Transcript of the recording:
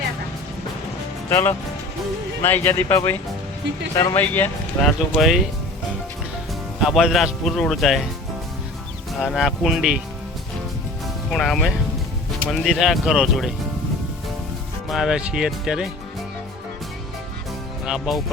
ચલો, નાઈ ગયા દીપાભાઈ, શરમાઈ ગયા. રાજુભાઈ આ બાજુ રાજપુર રોડ જાય અને આ કુંડી કોણ અમે મંદિર આ ઘરો જોડે માં આવ્યા છીએ અત્યારે. આબા ઉપર.